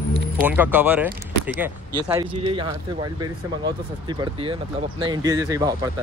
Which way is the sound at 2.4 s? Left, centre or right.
Right.